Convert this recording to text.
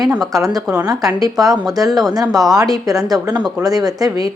நம்ம கலந்துக்கணும்னா கண்டிப்பாக முதல்ல வந்து நம்ம ஆடி பிறந்தவுடன் நம்ம குலதெய்வத்தை வீட்டில்.